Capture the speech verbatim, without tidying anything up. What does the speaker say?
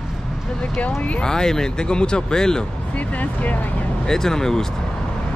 ¿Te quedó muy bien? Ay, men, tengo mucho pelo. Sí, tienes que ir a bañar. Esto no me gusta.